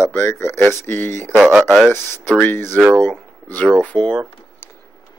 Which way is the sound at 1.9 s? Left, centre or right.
Left.